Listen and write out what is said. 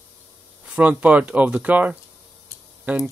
Front part of the car and